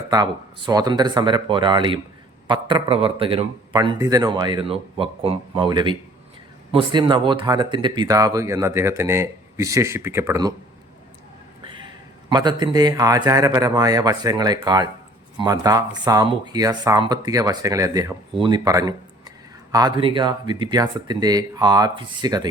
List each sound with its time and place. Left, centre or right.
0.1 s a man's voice: centre
12.3 s speech: centre